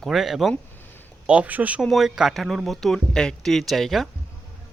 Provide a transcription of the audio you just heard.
করে এবং অবসর সময় কাটানোর মতন একটি জায়গা।